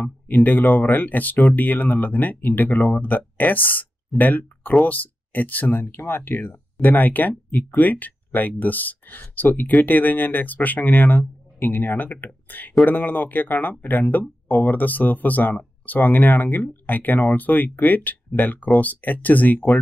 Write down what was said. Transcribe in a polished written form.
Integral over L H dot dl എന്നുള്ളതിന് integral over the S del cross H എന്ന് എനിക്ക് മാറ്റി എഴുതാം. Then I can equate like this. So equate ചെയ്ത് കഴിഞ്ഞാൽ എന്റെ എക്സ്പ്രഷൻ എങ്ങനെയാണ്? ഇങ്ങനെയാണ് കിട്ടുക. ഇവിടെ നിങ്ങൾ നോക്കിയാൽ കാണാം രണ്ടും over the surface ആണ്. സോ അങ്ങനെയാണെങ്കിൽ I can also equate del cross H is equal.